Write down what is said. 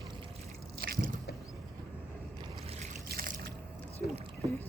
(no speech)